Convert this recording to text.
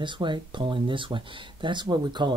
This way, pulling this way. That's what we call